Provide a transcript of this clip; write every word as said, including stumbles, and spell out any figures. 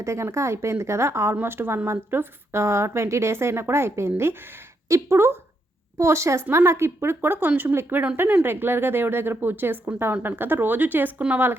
అయితే కనుక అయిపోయింది కదా, almost one month to twenty days అయినా కూడా అయిపోయింది. ఇప్పుడు పోస్ట్ చేస్తున్నా. నాకు ఇప్పుడు కూడా కొంచెం లిక్విడ్ ఉంటే నేను రెగ్యులర్గా దేవుడి దగ్గర పూజ చేసుకుంటూ ఉంటాను కదా, రోజు చేసుకున్న వాళ్ళకి.